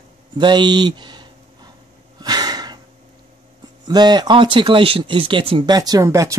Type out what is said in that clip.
Their articulation is getting better and better.